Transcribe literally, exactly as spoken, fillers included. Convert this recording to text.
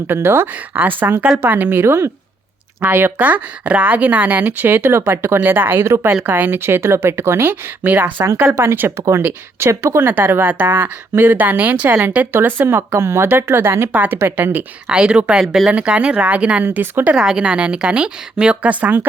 ఉంటుందో ఆ సంకల్పాన్ని మీరు ఆ యొక్క రాగి నాణ్యాన్ని చేతిలో పట్టుకొని లేదా ఐదు రూపాయల కాయన్ని చేతిలో పెట్టుకొని మీరు ఆ సంకల్పాన్ని చెప్పుకోండి. చెప్పుకున్న తర్వాత మీరు దాన్ని ఏం చేయాలంటే తులసి మొక్క మొదట్లో దాన్ని పాతి పెట్టండి. ఐదు రూపాయల బిల్లని కానీ రాగి నాణ్యం తీసుకుంటే రాగి నాణ్యాన్ని కానీ మీ యొక్క సంకల్ప.